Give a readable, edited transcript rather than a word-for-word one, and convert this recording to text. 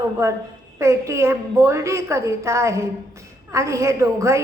बरोबर पेटीएम बोलणी करीत आहे आणि हे दोघंही.